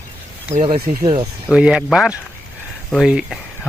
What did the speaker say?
ওই জায়গায় শেষ হয়ে যাচ্ছে। ওই একবার ওই।